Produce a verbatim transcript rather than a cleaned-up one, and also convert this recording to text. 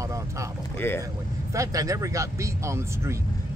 On top of it. Yeah. That way. In fact, I never got beat on the street.